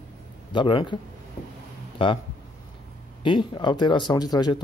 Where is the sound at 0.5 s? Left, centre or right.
Left.